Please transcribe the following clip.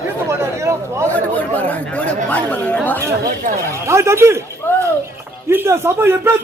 தம்பி, இந்த சபை எப்ப?